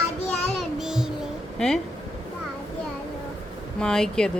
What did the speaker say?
ഏ, മായ്ക്കത്.